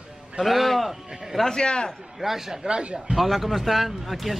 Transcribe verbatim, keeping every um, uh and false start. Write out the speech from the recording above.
Saludos. Gracias. Gracias, gracias. Hola, ¿cómo están? Aquí el